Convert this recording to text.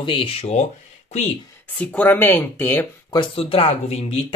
Rovescio, qui sicuramente questo drago vi invita.